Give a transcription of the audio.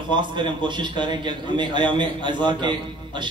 दरख्वास्त करें, हम कोशिश करें कि हमें अयाम अज़ा के।